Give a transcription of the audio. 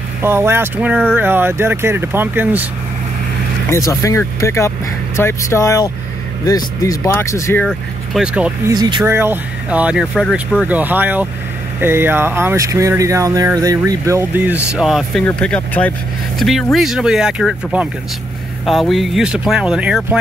Last winter, dedicated to pumpkins. It's a finger pickup type style. These boxes here, it's a place called Ezytrail near Fredericksburg, Ohio, a Amish community down there. They rebuild these finger pickup type to be reasonably accurate for pumpkins. We used to plant with an air plant.